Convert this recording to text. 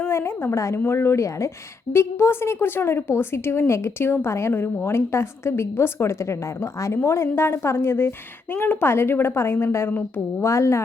തന്നെ നമ്മുടെ അനുമോളിലൂടെയാണ്. ബിഗ് ബോസിനെ കുറിച്ചുള്ള ഒരു പോസിറ്റീവും നെഗറ്റീവും പറയാൻ ഒരു morning task big boss കൊടുത്തിട്ടുണ്ടായിരുന്നു. അനുമോൾ എന്താണ് പറഞ്ഞത്? നിങ്ങൾ പലരും ഇവിടെ പറയുന്നുണ്ടായിരുന്നു പൂവാലിനാണ്.